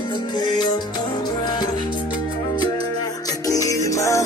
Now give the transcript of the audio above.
Be your umbrella.